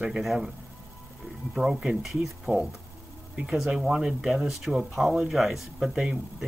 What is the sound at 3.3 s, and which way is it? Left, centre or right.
Speech, centre.